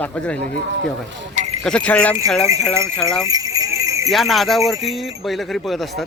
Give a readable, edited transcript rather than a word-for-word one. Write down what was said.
दाखवायचं राहिलं हे ते बघा कसं छळलाम छळलाम छळलाम छळलाम या नादावरती बैल खरी पळत असतात.